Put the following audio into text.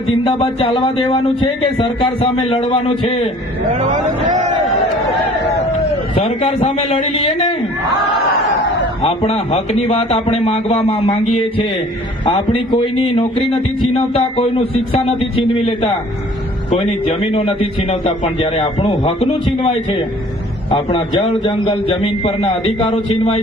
જિંદાબાદ ચાલવા દેવાનું છે કે સરકાર સામે લડવાનું છે? સરકાર સામે લડી લઈએ ને. આપણા હકની વાત આપણે માંગીએ છીએ. આપણી કોઈની નોકરી નથી છીનવતા, કોઈનું શિક્ષા નથી છીનવી લેતા, કોઈની જમીનો નથી છીનવતા, પણ જ્યારે આપણું હકનું છીનવાય છે, આપણા જળ, જંગલ, જમીન પરના અધિકારો છીનવાય.